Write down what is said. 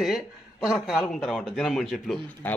రకరకాలుగా ఉంటారు అన్నమాట జనం మనిషి చెట్లు.